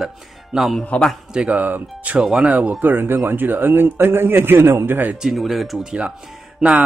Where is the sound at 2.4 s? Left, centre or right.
Right.